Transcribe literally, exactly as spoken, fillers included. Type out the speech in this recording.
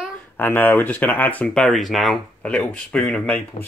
And uh, we're just gonna add some berries now. A little spoon of maple